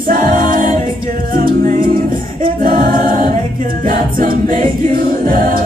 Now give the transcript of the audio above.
Make you love me. If I make you got to make you love.